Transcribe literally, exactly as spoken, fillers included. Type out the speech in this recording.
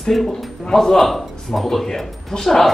捨てること。まずはスマホと部屋。そしたら。